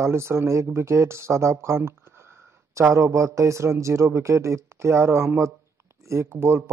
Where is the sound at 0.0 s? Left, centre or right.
Right.